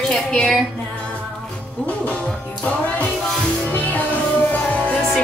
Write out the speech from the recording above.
Chip here. Ooh. This is